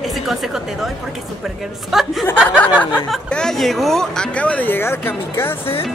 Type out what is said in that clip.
Ese consejo te doy porque es super girl. Ya llegó, acaba de llegar Kamikaze.